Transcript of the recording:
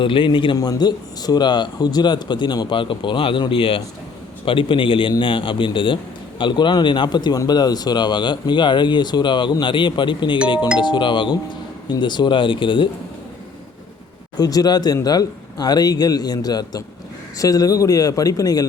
இன்றைக்கி நம்ம வந்து சூரா ஹுஜுராத் பற்றி நம்ம பார்க்க போகிறோம். அதனுடைய படிப்பினைகள் என்ன அப்படின்றது. அல் குர்ஆனுடைய 49வது சூறாவாக, மிக அழகிய சூறாவாகவும் நிறைய படிப்பினைகளை கொண்ட சூறாவாகவும் இந்த சூறா இருக்கிறது. ஹுஜுராத் என்றால் அறைகள் என்று அர்த்தம். ஸோ இதில் இருக்கக்கூடிய படிப்பினைகள்.